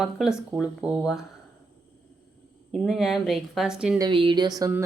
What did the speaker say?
മക്കൾ സ്കൂളിൽ പോവുക. ഇന്ന് ഞാൻ ബ്രേക്ക്ഫാസ്റ്റിന്റെ വീഡിയോസൊന്നും.